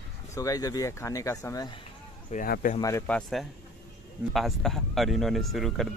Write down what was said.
So guys अभी है खाने का समय, तो यहाँ पे हमारे पास है पास्ता और इन्होंने शुरू कर।